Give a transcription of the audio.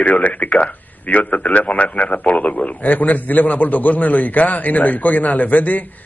Κυριολεκτικά. Διότι τα τηλέφωνα έχουν έρθει από όλο τον κόσμο. Έχουν έρθει τηλέφωνα από όλο τον κόσμο, είναι λογικά. Είναι λογικό για ένα λεβέντη.